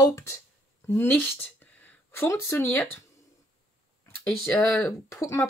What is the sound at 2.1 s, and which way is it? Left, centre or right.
Speech, left.